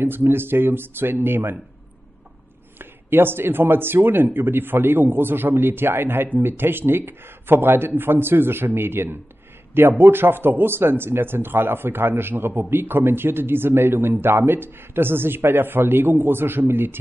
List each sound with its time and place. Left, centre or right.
0.0 s speech: right
2.8 s speech: right